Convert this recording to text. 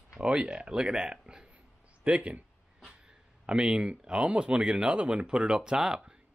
Oh yeah, look at that. Sticking. I mean, I almost want to get another one to put it up top.